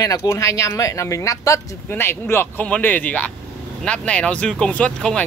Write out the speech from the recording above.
Hay là côn 25 ấy là mình nắp tất cái này cũng được, không vấn đề gì cả. Nắp này nó dư công suất không ảnh.